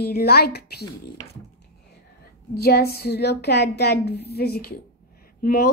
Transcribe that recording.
Like Petey. Just look at that Physique.